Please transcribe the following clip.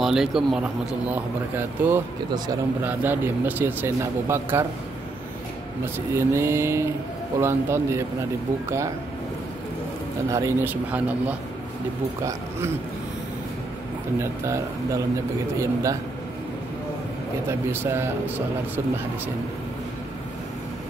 Assalamualaikum warahmatullahi wabarakatuh. Kita sekarang berada di Masjid Sayyidina Abu Bakar. Masjid ini puluhan tahun tidak pernah dibuka, dan hari ini subhanallah dibuka. Ternyata dalamnya begitu indah. Kita bisa sholat sunnah di sini.